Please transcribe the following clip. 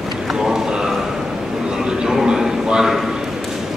Ricorda la Regione, i quali.